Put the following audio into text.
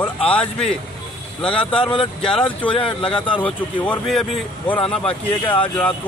और आज भी लगातार मतलब 11 चोरियां लगातार हो चुकी है और भी अभी और आना बाकी है कि आज रात को।